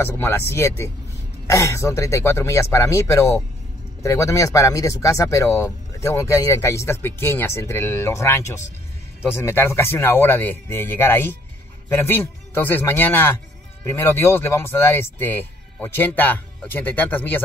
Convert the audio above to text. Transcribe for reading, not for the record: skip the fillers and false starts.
Como a las 7. Son 34 millas para mí, pero 34 millas para mí de su casa, pero tengo que ir en callecitas pequeñas entre los ranchos. Entonces me tardo casi una hora de llegar ahí. Pero en fin, entonces mañana, primero Dios, le vamos a dar 80 y tantas millas.